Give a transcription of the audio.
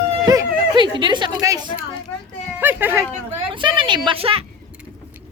Hey, hey, diri sa ko, guys. Hey, hey, hey. Unsa man ni basa?